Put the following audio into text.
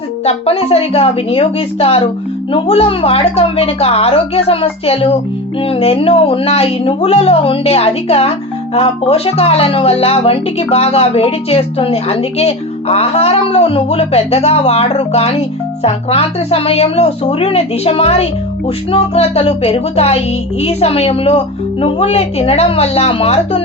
తప్పనిసరిగా వినియోగిస్తారు. నువ్వుల వాడకం వెనుక ఆరోగ్య సమస్యలు ఎన్నో ఉన్నాయి. నువ్వులలో ఉండే అధిక పోషకాలను వల్ల వంటికి బాగా వేడి చేస్తుంది. అందుకే ఆహారంలో నువ్వులు పెద్దగా వాడరు. కానీ సంక్రాంతి సమయంలో సూర్యుని దిశ మారి ఉష్ణోగ్రతలు పెరుగుతాయి. ఈ సమయంలో నువ్వుల్ని తినడం వల్ల మారుతున్న